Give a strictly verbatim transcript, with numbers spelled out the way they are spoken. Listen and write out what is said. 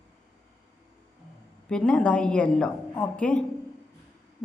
പിന്നെ ഇതാ yellow. Okay.